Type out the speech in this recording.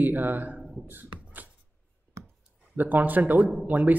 the constant out 1 by